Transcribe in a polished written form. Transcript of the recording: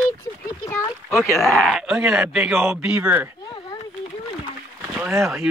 To pick it up. Look at that. Look at that big old beaver. Yeah, what was he doing down there? Well, he